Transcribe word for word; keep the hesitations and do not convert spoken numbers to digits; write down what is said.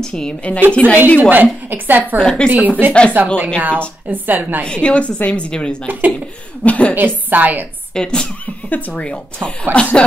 Team in nineteen ninety-one. Except for being fifty-something now instead of nineteen. He looks the same as he did when he was nineteen. But it's science. It's, it's real. Don't question.